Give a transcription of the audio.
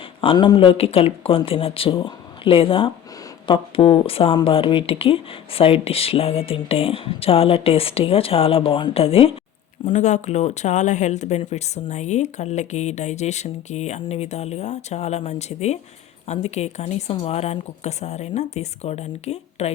అన్నంలోకి కలుపుకొని తినచ్చు, లేదా పప్పు, సాంబార్ వీటికి సైడ్ డిష్ లాగా తింటే చాలా టేస్టీగా చాలా బాగుంటుంది. మునగాకులో చాలా హెల్త్ బెనిఫిట్స్ ఉన్నాయి. కళ్ళకి, డైజెషన్కి అన్ని విధాలుగా చాలా మంచిది. అందుకే కనీసం వారానికి ఒక్కసారైనా తీసుకోవడానికి ట్రై.